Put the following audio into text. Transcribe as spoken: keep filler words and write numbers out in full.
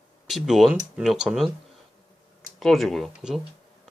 피비 원 입력하면 꺼지고요. 그죠?